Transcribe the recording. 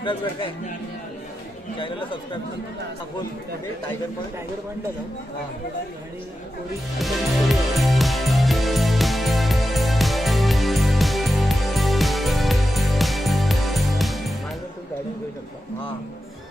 Subscribe कर काय चॅनलला सबस्क्राईब कर. हा, बोल कुठे? Tiger point. Tiger पॉईंटला जाऊ. हा. आणि कोरी. माझं तुम्ही गायडन्स घेऊ शकता. हा.